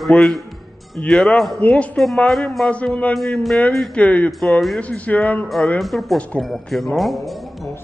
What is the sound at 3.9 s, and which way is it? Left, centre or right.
Speech, left.